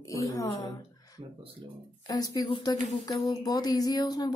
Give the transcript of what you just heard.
हाँ, SP Gupta की book है, वो बहुत इजी है, उसमें।